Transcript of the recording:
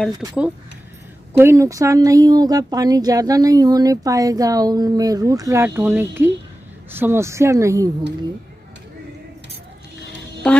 को कोई नुकसान नहीं होगा, पानी ज़्यादा नहीं होने पाएगा और उनमें रूट राट होने की समस्या नहीं होगी।